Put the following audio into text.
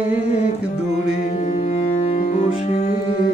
দূরে বসে।